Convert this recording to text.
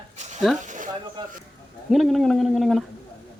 Ngana, ngana, ngana, ngana, ngana.